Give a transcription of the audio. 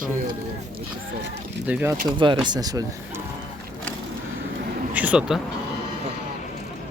9 вересня сьогодні. 600, так?